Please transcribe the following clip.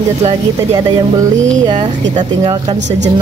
Lanjut lagi, tadi ada yang beli ya, kita tinggalkan sejenak.